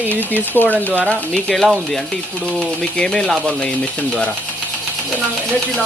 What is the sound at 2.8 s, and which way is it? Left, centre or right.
Speech, centre.